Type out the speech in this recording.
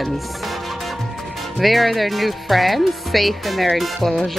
They are their new friends, safe in their enclosure.